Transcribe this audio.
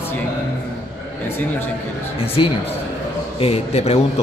100, en senior 100 kilos. En seniors. Te pregunto,